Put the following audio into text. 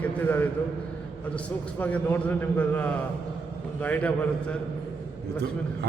ಕೆತ್ತಿದ್ದಾರೆ ಇದು. ಅದು ಸೂಕ್ಷ್ಮವಾಗಿ ನೋಡಿದ್ರೆ ನಿಮ್ಗೆ ಅದರ ಒಂದು ಐಡಿಯಾ ಬರುತ್ತೆ. ಲಕ್ಷ್ಮೀ.